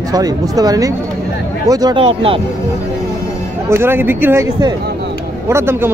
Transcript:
Sorry, বুঝতে পারিনি। ওই জোড়াটাও আপনার? ওই জোড়া কি বিক্রি হয়ে গেছে? ওটার দাম কেমন?